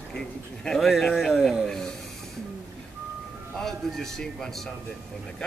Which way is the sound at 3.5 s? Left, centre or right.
Centre.